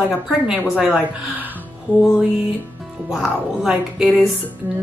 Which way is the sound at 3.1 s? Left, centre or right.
Centre.